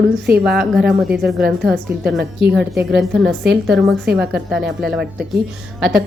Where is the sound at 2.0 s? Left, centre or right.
Right.